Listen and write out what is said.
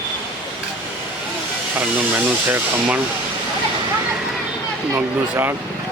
આજનું મેનુ છે ખમણ, મગનું શાક.